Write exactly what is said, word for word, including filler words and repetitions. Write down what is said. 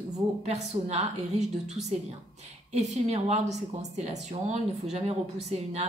Vos personas est riche de tous ces liens. Effet miroir de ces constellations, il ne faut jamais repousser une âme.